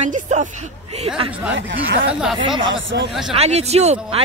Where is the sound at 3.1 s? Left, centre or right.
Centre.